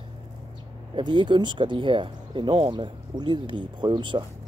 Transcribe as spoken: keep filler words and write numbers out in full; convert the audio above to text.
At vi ikke ønsker de her enorme, ulidelige prøvelser.